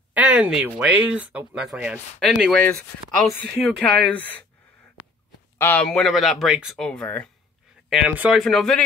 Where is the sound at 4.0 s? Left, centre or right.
Centre.